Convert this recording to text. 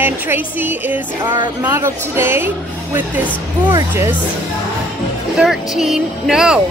And Tracy is our model today with this gorgeous 13, no,